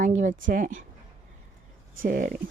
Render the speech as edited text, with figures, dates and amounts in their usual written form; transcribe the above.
வாங்கி வச்சேன். சரி.